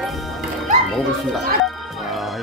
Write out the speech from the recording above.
먹어보겠습니다. 자,